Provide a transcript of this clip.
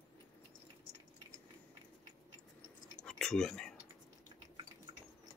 普通やね。